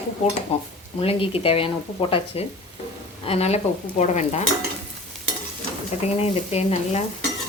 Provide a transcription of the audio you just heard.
உப்பு போட்டிருக்கோம், முள்ளங்கிக்கு தேவையான உப்பு போட்டாச்சு. அதனால் இப்போ உப்பு போட வேண்டாம். பார்த்திங்கன்னா இது அப்படியே நல்லா.